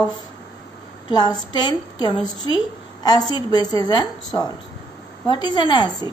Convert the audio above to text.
Of class 10th chemistry, acid, bases and salts. What is an acid?